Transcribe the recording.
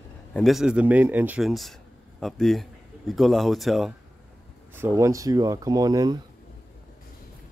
And this is the main entrance of the Egola Hotel. So once you come on in,